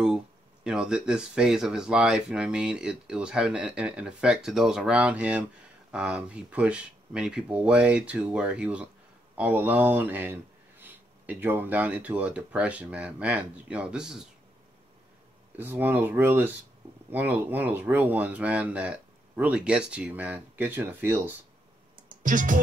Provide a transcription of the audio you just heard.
You know, this phase of his life, you know what I mean? It was having an effect to those around him. He pushed many people away to where he was all alone, and it drove him down into a depression, man. Man, you know, this is one of those realest, one of those real ones, man, that really gets to you, man. Gets you in the feels. Just.